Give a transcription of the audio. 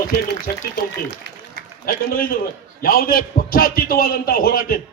ಸೇರಿ ನಿಮ್ ಶಕ್ತಿ ತುಂಬ್ತೀವಿ. ಯಾಕಂದ್ರೆ ಇದು ಯಾವುದೇ ಪಕ್ಷಾತೀತವಾದಂತಹ ಹೋರಾಟ ಇದು.